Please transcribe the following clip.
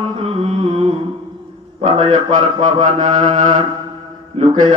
বন্ধু, পালাইয়া পার পাবা না, লুকাইয়া।